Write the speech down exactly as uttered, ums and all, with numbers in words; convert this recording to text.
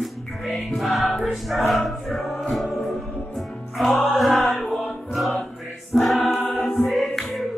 Make my wish come true. All I want for Christmas is you.